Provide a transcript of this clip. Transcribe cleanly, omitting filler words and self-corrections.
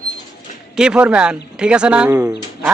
কি ফোরম্যান, ঠিক আছে না?